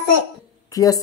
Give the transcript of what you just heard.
Qui est.